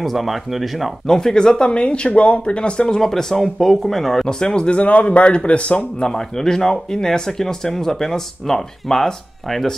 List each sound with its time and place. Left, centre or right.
0.0 s speech: centre
1.0 s speech: centre
3.0 s speech: centre; by 6.0 s left
6.0 s speech: centre